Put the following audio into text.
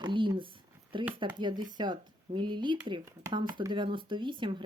Лінз 350 мл, там 198 гривень.